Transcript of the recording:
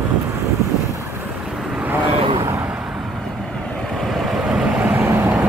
はい。